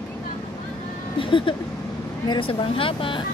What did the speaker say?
Meron sobrang haba.